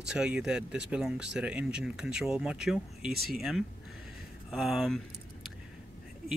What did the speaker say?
Tell you that this belongs to the engine control module, ECM.